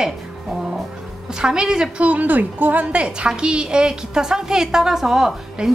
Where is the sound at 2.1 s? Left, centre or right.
Right.